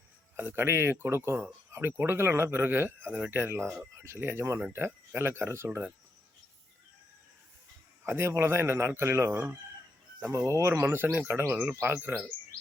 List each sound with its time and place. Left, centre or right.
0.3 s speech: right
8.0 s speech: right
10.3 s speech: right